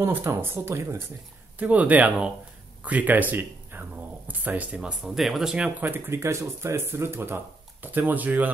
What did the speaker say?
の負担も相当減るんですね。ということで、繰り返し、お伝えしていますので、私がこうやって繰り返しお伝えするってことは、とても重要な。